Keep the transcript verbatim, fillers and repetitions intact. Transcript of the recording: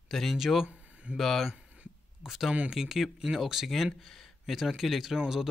Дар ин ҷо ба гуфтан мумкин, ки ин оксиген метавонад, ки электрони озодро.